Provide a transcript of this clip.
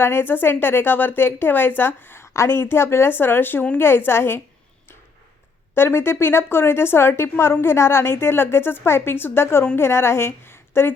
आणि याचं सेंटर एकावरती एक ठेवायचा आणि इथे आपल्याला सरळ शिवून घ्यायचं आहे. तर मी ते पिनअप करून इथे सरळ टिप मारून घेणार आणि इथे लगेचच पायपिंगसुद्धा करून घेणार आहे. तर.